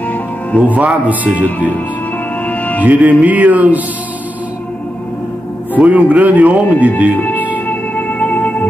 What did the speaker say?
Louvado seja Deus. Jeremias foi um grande homem de Deus.